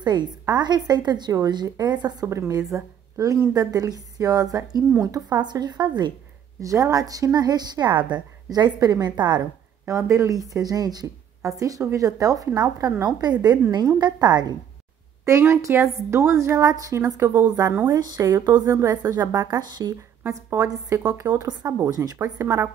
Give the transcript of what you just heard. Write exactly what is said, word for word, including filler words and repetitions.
Vocês, a receita de hoje é essa sobremesa linda, deliciosa e muito fácil de fazer. Gelatina recheada. Já experimentaram? É uma delícia, gente. Assista o vídeo até o final para não perder nenhum detalhe. Tenho aqui as duas gelatinas que eu vou usar no recheio. Eu tô usando essa de abacaxi, mas pode ser qualquer outro sabor, gente. Pode ser maracujá.